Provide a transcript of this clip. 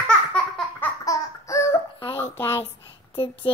Hi guys, today.